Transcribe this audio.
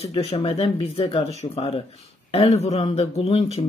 Döşəmədən bircə qarış yuxarı. Əl vuranda qulun kimi.